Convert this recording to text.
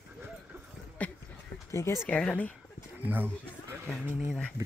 Do you get scared, honey? No. Yeah, me neither.